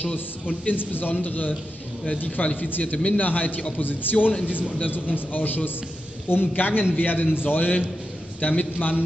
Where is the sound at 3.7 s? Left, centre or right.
Left.